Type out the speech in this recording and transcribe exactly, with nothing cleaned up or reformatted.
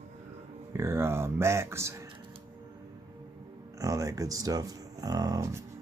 Your uh, Macs, all that good stuff. Um,